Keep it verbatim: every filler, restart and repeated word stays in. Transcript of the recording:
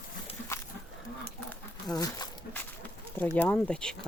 А, трояндочка.